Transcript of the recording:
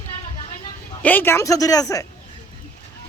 এই গামছা ধরে আছে।